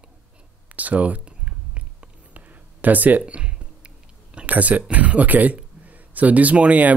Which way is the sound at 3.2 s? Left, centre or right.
Right.